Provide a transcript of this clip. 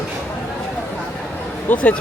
소세지.